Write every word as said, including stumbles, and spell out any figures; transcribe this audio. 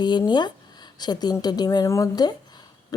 নিয়ে সে তিনটে ডিমের মধ্যে।